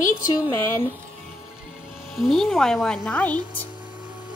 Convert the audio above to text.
Me too, man. Meanwhile, at night.